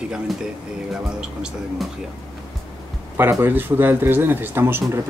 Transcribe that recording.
Grabados con esta tecnología. Para poder disfrutar del 3D necesitamos un